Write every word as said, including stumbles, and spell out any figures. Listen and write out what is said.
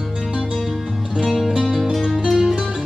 (no speech)